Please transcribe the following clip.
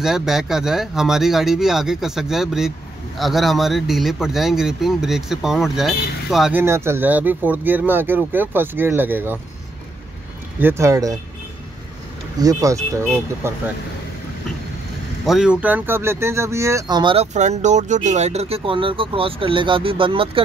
जाए, बैक आ जाए, हमारी गाड़ी भी आगे कसक जाए, ब्रेक अगर हमारे ढीले पड़ जाए, ग्रिपिंग ब्रेक से पाँव हट जाए तो आगे ना चल जाए। अभी फोर्थ गियर में आके रुके, फर्स्ट गियर लगेगा। ये थर्ड है, ये फर्स्ट है, ओके परफेक्ट है। और यू टर्न कब लेते हैं? जब ये हमारा फ्रंट डोर जो डिवाइडर के कॉर्नर को क्रॉस कर लेगा। अभी बंद मत कर।